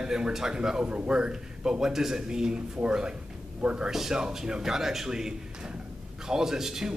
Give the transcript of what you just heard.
And we're talking about overworked, but what does it mean for like work ourselves? You know, God actually calls us to